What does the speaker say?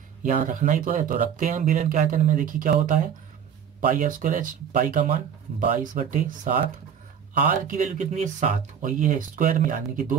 यहाँ रखना ही तो है, तो रखते हैं हम बेलन के आयतन में। देखिए क्या होता है, पाई are square H, पाई का मान 22/7, आर की वैल्यू कितनी है 7, और ये है स्क्वायर में, यानी कि 2।